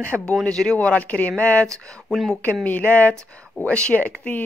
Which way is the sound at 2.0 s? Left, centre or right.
Centre.